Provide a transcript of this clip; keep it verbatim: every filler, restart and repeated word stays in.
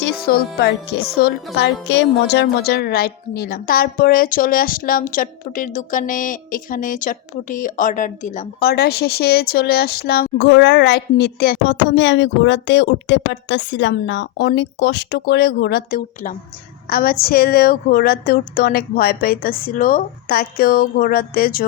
Soul পার্কে। Soul পার্কে মজার মজার রাইড নিলাম। তারপরে চলে আসলাম চটপটির দোকানে, এখানে চটপটি অর্ডার দিলাম। অর্ডার শেষে চলে আসলাম ঘোড়ার রাইড নিতে। প্রথমে আমি ঘোড়াতে উঠতে পারতাছিলাম না, অনেক কষ্ট করে ঘোড়াতে উঠলাম। আমার ছেলেও ঘোড়াতে উঠতে অনেক ভয় পাইতাছিল, তাকেও ঘোড়াতে।